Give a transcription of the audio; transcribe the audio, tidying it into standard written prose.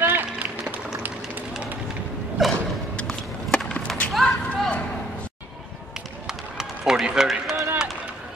40-30.